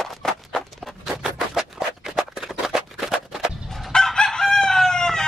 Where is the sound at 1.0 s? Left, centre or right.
Centre.